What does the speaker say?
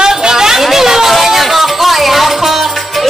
Ini kayaknya Koko ya. Koko.